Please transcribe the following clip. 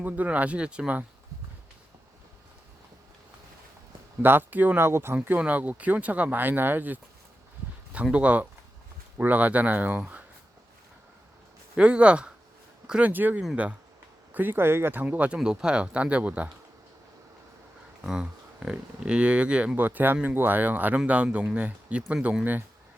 분들은 아시겠지만 낮 기온하고 밤 기온하고 기온차가 많이 나야지 당도가 올라가잖아요. 여기가 그런 지역입니다. 그러니까 여기가 당도가 좀 높아요, 딴 데보다. 여기 뭐 대한민국 아영 아름다운 동네, 이쁜 동네.